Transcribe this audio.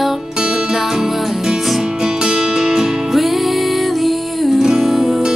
When I was with you.